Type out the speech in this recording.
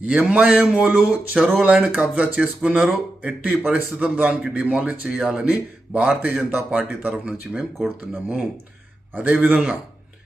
ఎంఐఎంఓలు చెరువులైన కబ్జా చేసుకున్నారు. ఎట్టి పరిస్థితులు దానికి డిమాలిష్ చేయాలని భారతీయ జనతా పార్టీ తరఫు నుంచి మేము కోరుతున్నాము. అదేవిధంగా